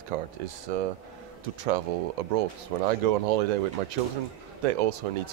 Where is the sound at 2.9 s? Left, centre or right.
Right.